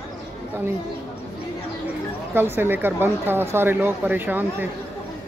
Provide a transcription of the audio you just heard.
पता नहीं, कल से लेकर बंद था, सारे लोग परेशान थे।